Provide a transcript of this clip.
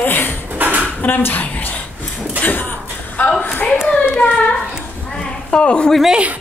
And I'm tired. Oh, hey Melinda. Oh, we made.